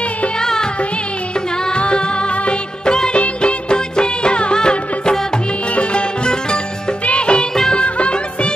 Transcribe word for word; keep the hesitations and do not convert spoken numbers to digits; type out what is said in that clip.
आए ना आए, करेंगे तुझे याद सभी। रहना हमसे।